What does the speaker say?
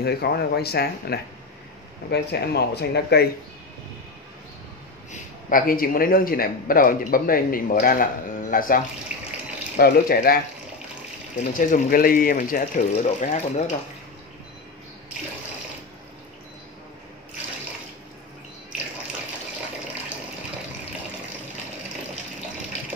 Hơi khó, nó có ánh sáng này, nó sẽ màu xanh lá cây. Và khi chị muốn lấy nước chị này bắt đầu chị bấm đây, mình mở ra là xong, bắt đầu nước chảy ra. Thì mình sẽ dùng cái ly, mình sẽ thử độ pH của nước thôi.